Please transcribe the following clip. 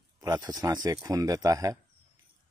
पूरा थुथना से खून देता है।